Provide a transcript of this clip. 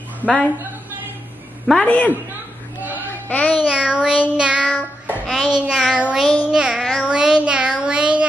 Bye. Marin. I know, I know, I know, I know, I know.